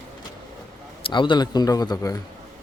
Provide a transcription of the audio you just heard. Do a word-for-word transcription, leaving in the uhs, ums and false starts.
আবুদালা কোনটার কথা কয়?